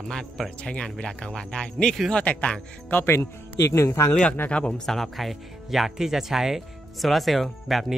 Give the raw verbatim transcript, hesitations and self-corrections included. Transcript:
มารถเปิดใช้งานเวลากลางวันได้ นี่คือข้อแตกต่างก็เป็นอีกหนึ่งทางเลือกนะครับผมสำหรับใครอยากที่จะใช้โซลาร์เซลล์แบบนี้